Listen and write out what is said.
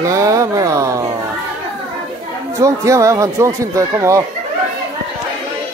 Hle mai a. Chuang thiam em han chuang chhin teh khaw maw.